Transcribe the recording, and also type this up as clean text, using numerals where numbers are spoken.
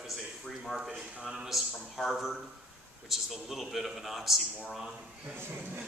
Is a free market economist from Harvard, which is a little bit of an oxymoron.